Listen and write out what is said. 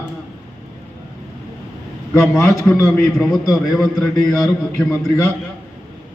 మార్చుకున్న మీ ప్రభుత్వం రేవంత్ రెడ్డి గారు ముఖ్యమంత్రిగా.